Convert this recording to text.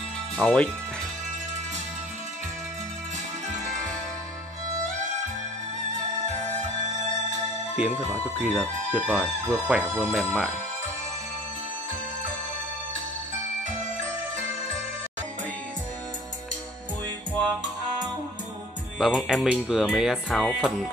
AUX. Tiếng phải nói cực kỳ là tuyệt vời, vừa khỏe vừa mềm mại. Và vâng, em mình vừa mới tháo phần.